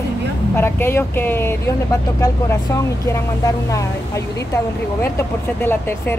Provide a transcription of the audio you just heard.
Para aquellos que Dios les va a tocar el corazón y quieran mandar una ayudita a don Rigoberto por ser de la tercera.